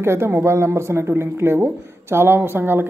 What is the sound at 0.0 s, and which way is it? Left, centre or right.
A man's voice, right.